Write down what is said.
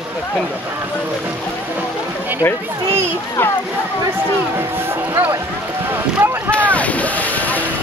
Ready? Steve! Where's Steve? Throw it. Throw it hard!